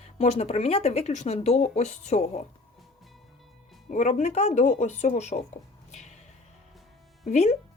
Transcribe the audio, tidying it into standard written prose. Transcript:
Можна приміняти виключно до ось цього виробника, до ось цього шовку. Він